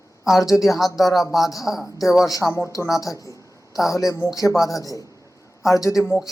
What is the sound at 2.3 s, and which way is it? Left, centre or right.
Speech, left.